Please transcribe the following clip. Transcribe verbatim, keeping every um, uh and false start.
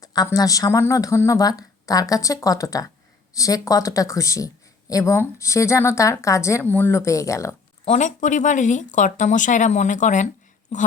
আপনার সামান্য ধন্যবাদ তার কাছে কতটা, সে কতটা খুশি এবং সে যেন তার কাজের মূল্য পেয়ে গেল। অনেক পরিবারেরই কর্তামশাইরা মনে করেন।